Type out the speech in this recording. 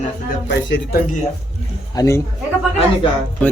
सध्या पैशाची तंगी आहे. आणि आणि का?